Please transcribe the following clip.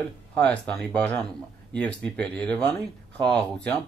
Հայաստանի բաժանումը և ստիպել Երևանին խաղաղության։